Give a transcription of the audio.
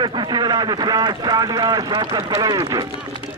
कुर्सी वाला फयाज चांडिया, शौकत बलोच।